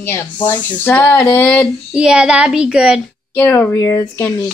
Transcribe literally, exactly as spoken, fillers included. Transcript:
Get a bunch of stuff. Started. Yeah, that'd be good. Get over here. It's gonna need.